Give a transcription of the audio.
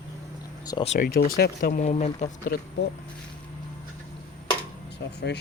So Sir Joseph, the moment of truth po. So first